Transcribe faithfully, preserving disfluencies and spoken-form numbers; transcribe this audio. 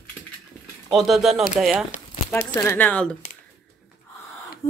Odadan odaya. Bak sana ne aldım.